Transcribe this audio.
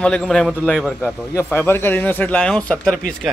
वालेकुम रहमतुल्लाहि वबरकातुहू। ये फाइबर का डिनर सेट लाया हूँ, 70 पीस का।